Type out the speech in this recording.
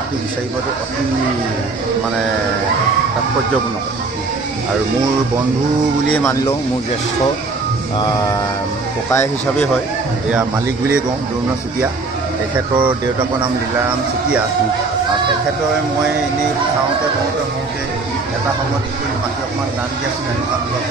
মাটি বিচাৰি পোৱাটো অতি মানে তাৎপৰ্যপূৰ্ণ কথা। আৰু মোৰ বন্ধু বুলিয়ে মানি লওঁ, মোৰ জ্যেষ্ঠ ককাই হিচাপেই হয়, এয়া মালিক বুলিয়ে কওঁ, দ্ৰোণ চুতীয়া। তেখেতৰ দেউতাকৰ নাম লীলাৰাম চুতীয়া। তেখেতৰ মই এনেই খাওঁতে কওঁতে হওঁতে এটা সময়ত মাটি অকণমান দান দিয়াচোন, এনেকুৱা এনেকুৱা।